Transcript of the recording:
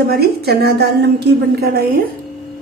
हमारी चना दाल नमकीन बनकर आई है।